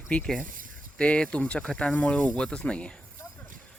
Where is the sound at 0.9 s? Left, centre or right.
Left.